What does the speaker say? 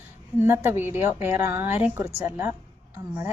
ഇന്നത്തെ വീഡിയോ വേറെ ആരെക്കുറിച്ചല്ല, നമ്മുടെ